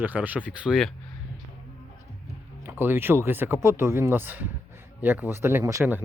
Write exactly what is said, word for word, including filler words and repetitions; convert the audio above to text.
Хорошо фіксує. Коли відщолкується капот, то він у нас, як в остальних машинах,